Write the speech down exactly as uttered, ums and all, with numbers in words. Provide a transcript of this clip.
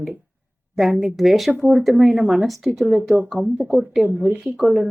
దాన్ని ద్వేషపూరితమైన మనస్థితులతో కంపు కొట్టే మురికి కొలను.